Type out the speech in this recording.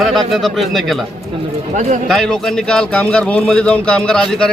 टाकण्याचा प्रयत्न केला. काही लोकांनी काल कामगार भवनमध्ये जाऊन कामगार अधिकारी.